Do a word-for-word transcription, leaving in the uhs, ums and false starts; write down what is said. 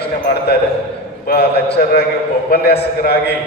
ಮಾಡ್ತಾ ಇದೆ. ಒಬ್ಬ ಲೆಕ್ಚರ್ ಆಗಿ, ಒಬ್ಬ ಉಪನ್ಯಾಸಕರಾಗಿ.